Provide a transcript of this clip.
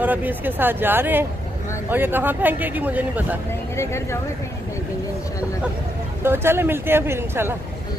और अभी इसके साथ जा रहे हैं और ये कहाँ फेंकेगी मुझे नहीं पता। नहीं, मेरे घर जाओगे कहीं नहीं फेंकेंगे इंशाल्लाह। तो चले मिलते हैं फिर इंशाल्लाह।